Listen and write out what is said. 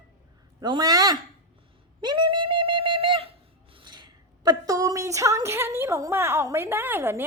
ลงมา มีมีมีมีมีมีมี ประตูมีช่องแค่นี้ลงมาออกไม่ได้เหรอเนี่ย